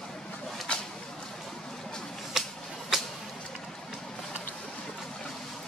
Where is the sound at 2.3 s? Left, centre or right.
Centre.